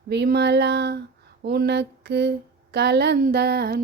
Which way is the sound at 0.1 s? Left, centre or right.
Right.